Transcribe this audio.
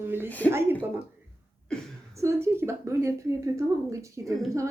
Ayıp ama. Sonra diyor ki bak böyle yapıyor yapıyor, tamam mı, gıcık ediyor. Sonra.